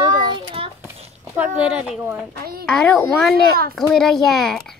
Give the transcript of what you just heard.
What glitter do you want? I don't want it glitter yet.